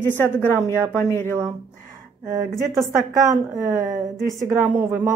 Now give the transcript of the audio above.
50 грамм я померила. Где-то стакан 200-граммовый.